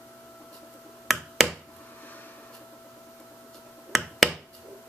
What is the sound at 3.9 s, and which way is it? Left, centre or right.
Finger snapping, centre.